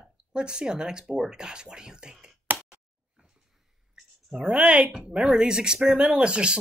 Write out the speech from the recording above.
Let's see on the next board. Guys, what do you think? All right. Remember, these experimentalists are